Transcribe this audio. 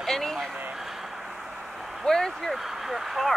Any? Where is your car?